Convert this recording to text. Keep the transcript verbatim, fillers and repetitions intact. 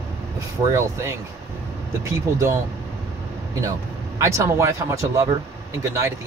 A frail thing. The people don't, you know, I tell my wife how much I love her and good night at the